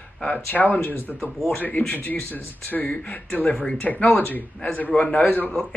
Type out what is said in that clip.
challenges that the water introduces to delivering technology. As everyone knows,